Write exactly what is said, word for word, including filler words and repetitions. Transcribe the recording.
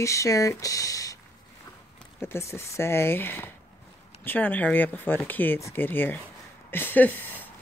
T-shirt. What does it say? I'm trying to hurry up before the kids get here.